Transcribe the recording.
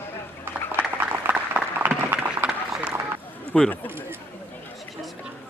Buyurun.